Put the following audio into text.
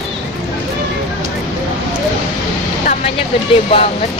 Tamannya gede banget.